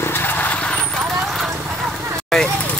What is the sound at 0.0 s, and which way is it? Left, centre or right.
Vehicle, left.